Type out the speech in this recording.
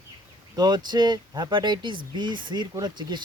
তো হচ্ছে hepatitis B সির কোনো চিকিৎসা।